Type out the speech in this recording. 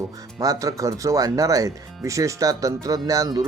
मात्र खर्च वाढणार आहेत. विशेषतः तंत्रज्ञान.